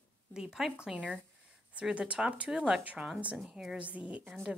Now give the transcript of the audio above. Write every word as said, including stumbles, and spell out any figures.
the pipe cleaner through the top two electrons, and here's the end of